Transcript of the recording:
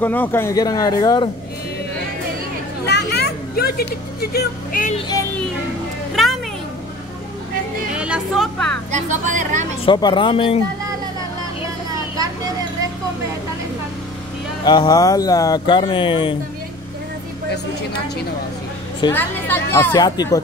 Conozcan y quieran agregar. El ramen. La sopa. La sopa de ramen. Sopa ramen. La carne de res con vegetales. Ajá, la carne. Es un chino, chino, así. Sí. Carne salteada. Asiático.